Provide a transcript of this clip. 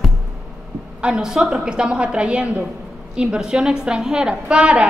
A nosotros que estamos atrayendo inversión extranjera para